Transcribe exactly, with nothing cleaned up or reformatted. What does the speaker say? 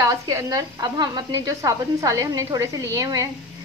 प्याज के अंदर अब हम अपने जो साबुत मसाले हमने थोड़े से लिए हुए हैं।